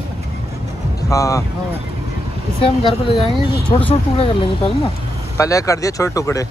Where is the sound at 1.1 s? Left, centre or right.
Centre.